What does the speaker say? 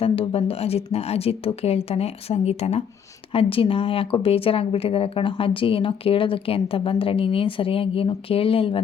ಬಂದು ಅಜಿತ್ತು ಕೇಳ್ತಾನೆ ಸಂಗೀತನ, ಅಜ್ಜಿನ ಯಾಕೋ ಬೇಜಾರಾಗ್ಬಿಟ್ಟಿದ್ದಾರೆ ಕಣೋ, ಅಜ್ಜಿ ಏನೋ ಕೇಳೋದಕ್ಕೆ ಅಂತ ಬಂದರೆ ನೀನೇನು ಸರಿಯಾಗಿ ಏನು ಕೇಳಲೇ.